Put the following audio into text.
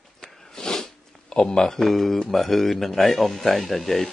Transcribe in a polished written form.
អ៊ំមកហឺមកហឺនឹងឯងអ៊ំតែងតែនិយាយ។